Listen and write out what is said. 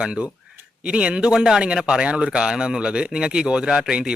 കണ്ടു. ഇനി എന്തുകൊണ്ടാണ് ഇങ്ങനെ പറയാനുള്ളൊരു കാരണം എന്നുള്ളത് നിങ്ങൾക്ക് ഈ ഗോധ്ര ട്രെയിൻ.